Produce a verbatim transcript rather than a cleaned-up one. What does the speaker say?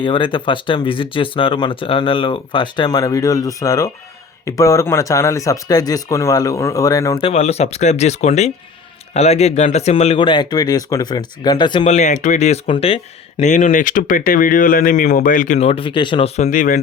ఎవరైతే first time visit చేస్తున్నారో మన ఛానల్లో, ఫస్ట్ టైం మన వీడియోలు చూస్తున్నారో, ఇప్పటివరకు మన ఛానల్ని సబ్స్క్రైబ్ చేసుకొని వాళ్ళు ఎవరైనా ఉంటే వాళ్ళు సబ్స్క్రైబ్ చేసుకోండి. అలాగే గంట సింబల్ని కూడా యాక్టివేట్ చేసుకోండి ఫ్రెండ్స్. గంట సింబల్ని యాక్టివేట్ చేసుకుంటే నేను నెక్స్ట్ పెట్టే వీడియోలన్నీ మీ మొబైల్కి నోటిఫికేషన్ వస్తుంది. వెంటనే.